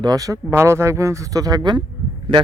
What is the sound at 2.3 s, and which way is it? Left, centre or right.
Speech, right.